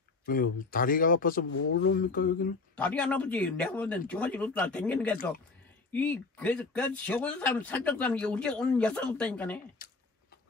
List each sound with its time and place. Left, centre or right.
0.3 s speech: left
2.7 s speech: centre